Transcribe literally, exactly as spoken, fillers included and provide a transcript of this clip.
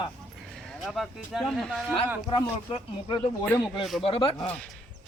મારા બાકી મારા છોકરા મોકલ્યો મોકલ્યો તો બોરે મોકલ્યો તો બરોબર. હા.